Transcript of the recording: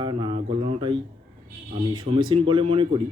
না গলানোটাই আমি সমীচীন বলে মনে করি।